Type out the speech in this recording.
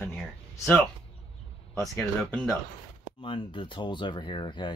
In here. So, let's get it opened up. Mind the tools over here, okay?